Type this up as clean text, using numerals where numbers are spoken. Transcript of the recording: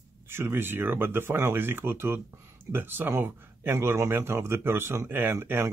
Should be zero, but the final is equal to the sum of angular momentum of the person and